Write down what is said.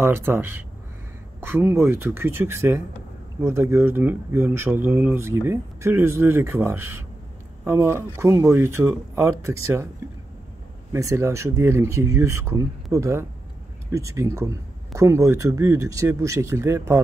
Artar. Kum boyutu küçükse burada görmüş olduğunuz gibi pürüzlülük var. Ama kum boyutu arttıkça, mesela şu diyelim ki 100 kum, bu da 3000 kum. Kum boyutu büyüdükçe bu şekilde.